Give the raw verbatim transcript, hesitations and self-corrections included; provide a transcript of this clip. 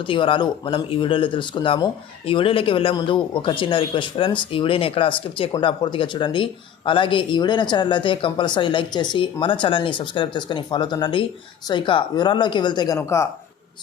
పూర్తి వివరాలు మనం ఈ వీడియోలో తెలుసుకుందాము. ఈ వీడియోలోకి వెళ్ళే ముందు ఒక చిన్న రిక్వెస్ట్ ఫ్రెండ్స్, ఈ వీడియోని ఎక్కడ స్కిప్ చేయకుండా పూర్తిగా చూడండి. అలాగే ఈ వీడియో ఛానల్ అయితే కంపల్సరీ లైక్ చేసి మన ఛానల్ని సబ్స్క్రైబ్ చేసుకొని ఫాలో అవుతుండండి. సో ఇక వివరాల్లోకి వెళ్తే కనుక.